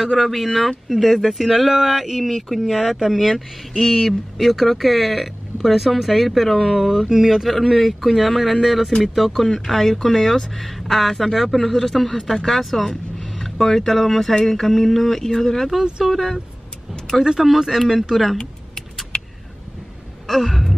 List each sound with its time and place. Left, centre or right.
0.0 s speech: centre
1.5 s speech: centre
3.7 s speech: centre
4.4 s speech: centre
7.1 s speech: centre
7.4 s speech: centre
17.2 s speech: right
17.6 s speech: centre
20.2 s speech: centre